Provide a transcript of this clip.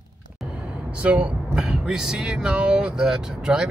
So we see now that